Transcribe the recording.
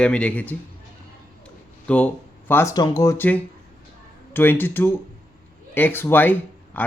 আমি রেখেছি। তো ফার্স্ট অঙ্ক হচ্ছে 22xy আর।